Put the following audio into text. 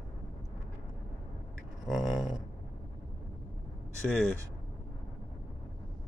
It says.